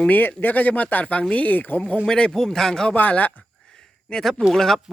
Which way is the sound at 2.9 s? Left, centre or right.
Left.